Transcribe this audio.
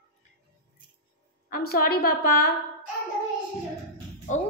I'm sorry, Bapa. Oh.